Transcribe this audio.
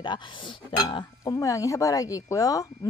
자, 꽃 모양이 해바라기 있고요.